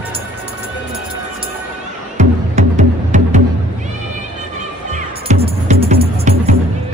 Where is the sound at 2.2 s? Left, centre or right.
Right.